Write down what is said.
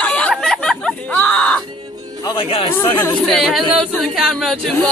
Oh my god, I suck at this. Say hello to the camera, Jimbo.